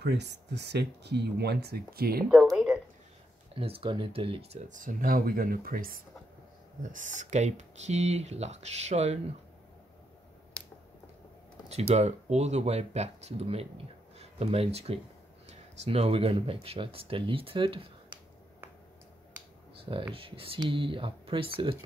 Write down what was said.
Press the set key once again. Deleted. And it's going to delete it. So now we're going to press the escape key like shown to go all the way back to the menu, the main screen. So now we're going to make sure it's deleted. So as you see, I press it.